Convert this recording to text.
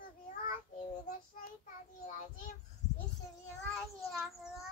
بالله من الشيطان الرجيم. بسم الله الرحمن.